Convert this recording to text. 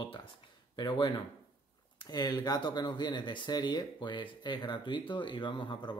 Pero bueno, el gato que nos viene de serie pues es gratuito y vamos a probar.